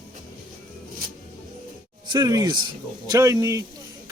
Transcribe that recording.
Сервіз чайний.